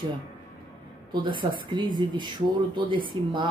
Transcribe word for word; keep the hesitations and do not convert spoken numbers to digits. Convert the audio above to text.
Todas essas crises de choro, todo esse mal.